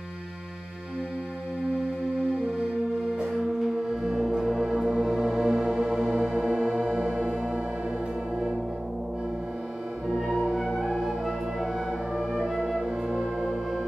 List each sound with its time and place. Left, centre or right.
3.2 s music: centre
6.1 s music: right
10.0 s music: centre
11.2 s music: centre